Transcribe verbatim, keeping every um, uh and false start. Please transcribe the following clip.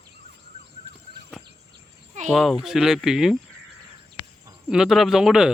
Wow, silepi. Notra tonggude.